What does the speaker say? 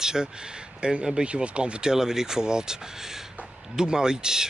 En een beetje wat kan vertellen, weet ik veel wat. Doe maar iets.